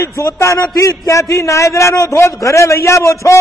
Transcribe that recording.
જોતા નથી, ત્યાંથી નાયગ્રાનો ધોધ ઘરે લઈ આવો છો.